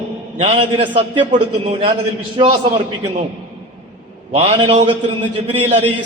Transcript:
ഞാനതിനെ സത്യപ്പെടുത്തുന്നു, ഞാനതിൽ വിശ്വാസമർപ്പിക്കുന്നു. വാനലോകത്തിൽ നിന്ന് ജിബ്രീൽ അലൈഹി